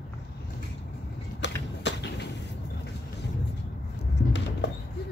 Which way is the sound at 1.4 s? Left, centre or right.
Left.